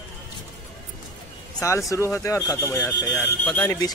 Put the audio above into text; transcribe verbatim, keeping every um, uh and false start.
साल शुरू होते हैं और ख़त्म हो जाते हैं यार, पता नहीं बीच।